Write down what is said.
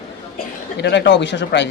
এটার একটা অবিশ্বাস্য প্রাইস।